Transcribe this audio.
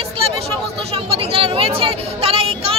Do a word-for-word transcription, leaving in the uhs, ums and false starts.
ক্লাবের সমস্ত সাংবাদিক যারা রয়েছে তারা এই।